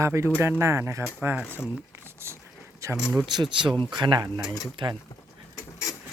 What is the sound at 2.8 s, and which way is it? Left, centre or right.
Speech, right.